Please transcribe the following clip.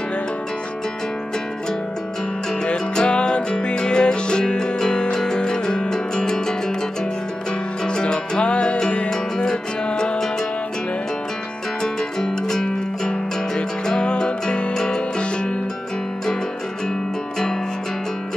It can't be a shoe. Stop hiding the darkness. It can't be a shoe.